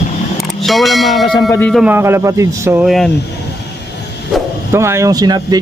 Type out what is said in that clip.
So walang mga kasampa dito, mga kalapatids. So ayan. Ito nga yung sinupdate.